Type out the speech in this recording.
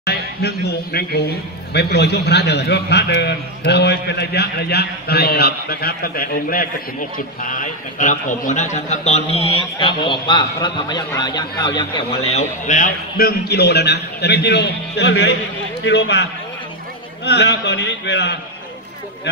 หนึ่งถุง หนึ่งถุง ไปโปรยช่วงพระเดิน ช่วงพระเดินโปรยเป็นระยะระยะตลอดนะครับตั้งแต่องค์แรกจนถึงองค์สุดท้ายนะครับ ผมหัวหน้าชั้นครับตอนนี้ต้องบอกว่าพระธรรมยาตราย่างก้าวย่างแก้วมาแล้ว 1 กิโลแล้วนะ 1 กิโลก็เหลือกิโลมา แล้วตอนนี้เวลา